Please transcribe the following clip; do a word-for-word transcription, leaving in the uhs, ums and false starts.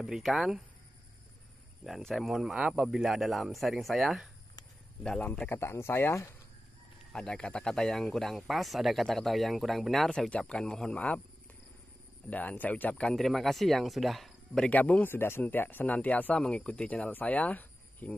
Berikan. Dan saya mohon maaf apabila dalam sharing saya, dalam perkataan saya, ada kata-kata yang kurang pas, ada kata-kata yang kurang benar, saya ucapkan mohon maaf. Dan saya ucapkan terima kasih yang sudah bergabung, sudah senantiasa mengikuti channel saya.